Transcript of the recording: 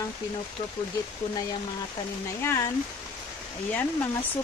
Pinopropagate ko na yung mga tanim na yan. Ayan, mga.